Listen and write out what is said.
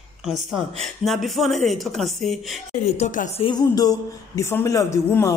Understand? Na before now they talk and say even though the family of the woman.